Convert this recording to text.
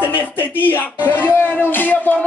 En este día. Perdió en un día por.